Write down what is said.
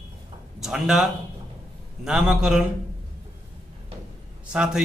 झन्डा नामाकरण साथै।